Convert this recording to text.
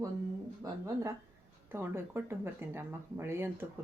ಒಂದು ಬಂದ್ರೆ ತೊಗೊಂಡೋಗಿ ಕೊಟ್ಟು ಬರ್ತೀನಿ ರೀ ಅಮ್ಮ. ಮಳೆ ಅಂತೂ.